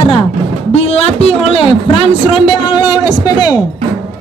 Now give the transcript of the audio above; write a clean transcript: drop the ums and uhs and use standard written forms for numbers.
Dilatih oleh Frans Rombe Alo SPD.